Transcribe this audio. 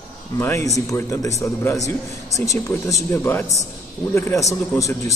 Mais importante da história do Brasil, sentia a importância de debates, como da criação do Conselho de